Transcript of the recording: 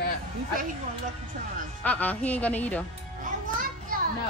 He said he going Lucky Charms. He ain't gonna eat them. I want them. No.